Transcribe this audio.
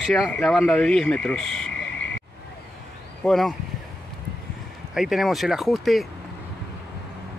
Sea, la banda de 10 metros. Bueno, ahí tenemos el ajuste.